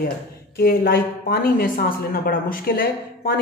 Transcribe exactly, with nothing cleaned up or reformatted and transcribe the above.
कि लाइक पानी में सांस लेना बड़ा मुश्किल है, पानी।